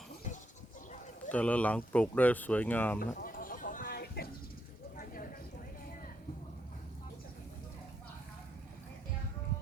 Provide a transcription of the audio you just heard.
แต่ละหลังปลูกได้สวยงามนะ